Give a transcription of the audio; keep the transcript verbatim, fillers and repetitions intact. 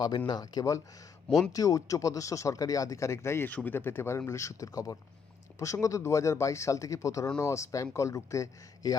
পাবেন না। কেবল মন্ত্রী ও উচ্চপদস্থ সরকারি আধিকারিকরাই এই সুবিধা পেতে পারেন বলে সূত্রের খবর। প্রসঙ্গত, দু হাজার বাইশ সাল থেকে প্রতারণা ও স্প্যাম কল রুখতে এই।